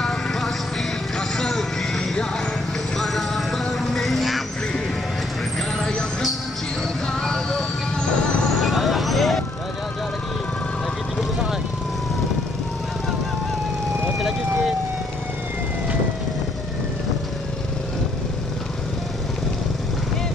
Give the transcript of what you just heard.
Jalan, jalan, jalan lagi. Lagi 30 saat. Okey, laju sikit.